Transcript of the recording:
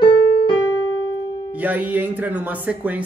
E aí entra numa sequência.